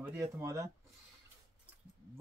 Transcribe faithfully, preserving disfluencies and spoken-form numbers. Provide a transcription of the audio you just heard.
ولی احتمالا.